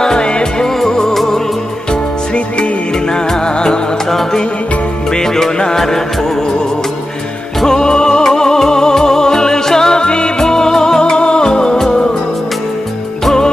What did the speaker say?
ভুল, স্মৃতির নাম তবে বেদনার ফুল। ভুল সবই ভুল।